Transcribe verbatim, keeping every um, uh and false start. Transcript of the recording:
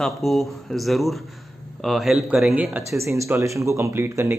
आपको ज़रूर हेल्प करेंगे अच्छे से इंस्टॉलेशन को कंप्लीट करने।